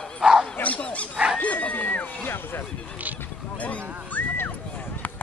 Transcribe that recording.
Andiamo, Giuseppe.